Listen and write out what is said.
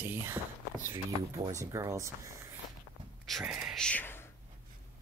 See, it's for you boys and girls. Trash.